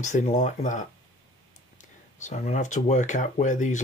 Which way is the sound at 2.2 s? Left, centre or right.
Left.